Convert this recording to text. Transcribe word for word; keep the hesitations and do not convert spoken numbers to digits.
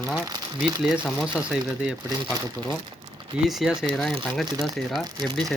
வீட்டிலேயே சமோசா செய்வது எப்படின்னு பார்க்க போகிறோம். ஈஸியாக செய்கிறா, என் தங்கச்சி தான் செய்கிறா. எப்படி.